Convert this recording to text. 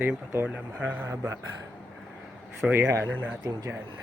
Yung patola, mahahaba. So, ano natin dyan.